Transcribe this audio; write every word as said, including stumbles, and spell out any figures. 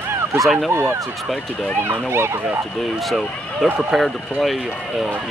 because they know what's expected of them. They know what they have to do. So they're prepared to play, uh,